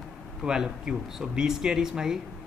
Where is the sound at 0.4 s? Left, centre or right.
Centre.